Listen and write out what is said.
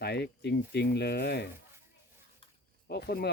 สจริง ๆ เลย โอ้ คนเมือง